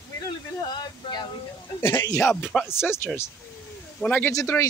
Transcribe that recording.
We don't even hug, bro. Yeah, we don't. Yeah, bro, sisters. When I get to three.